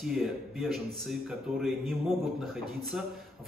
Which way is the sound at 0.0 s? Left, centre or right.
Centre.